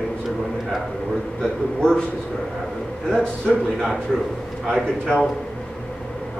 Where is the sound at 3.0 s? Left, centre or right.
Centre.